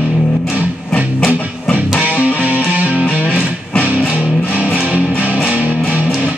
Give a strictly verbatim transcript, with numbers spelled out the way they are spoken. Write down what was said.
(no speech)